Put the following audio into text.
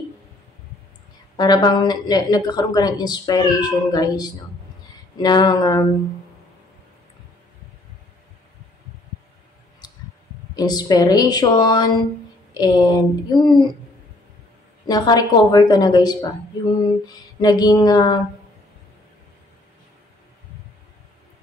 Para bang nagkakaroon ka ng inspiration, guys, no? Ng inspiration and yung naka-recover ka na, guys, pa. Yung naging